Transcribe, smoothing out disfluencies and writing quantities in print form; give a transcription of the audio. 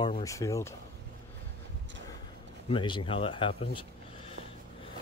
Farmer's field. Amazing how that happens.